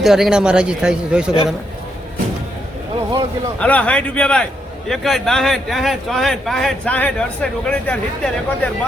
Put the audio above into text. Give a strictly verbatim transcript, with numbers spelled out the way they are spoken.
રીંગણામાં રાજી થાય છે, જોઈ શકો તમે. હાલો, સાઠ રૂપિયા ભાઈ. એકસઠ, બાસઠ, ત્રેસઠ, ચોસઠ, પાંસઠ, સાઠ, અડસઠ, ઓગણસિત્તેર, સિત્તેર, એકોતેર.